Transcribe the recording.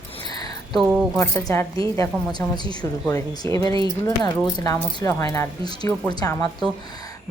তো ঘরটা ঝাড় দিয়েই দেখো মোছামুছি শুরু করে দিয়েছি। এবারে এইগুলো না রোজ না মুছলে হয় না, আর বৃষ্টিও পড়ছে, আমার তো।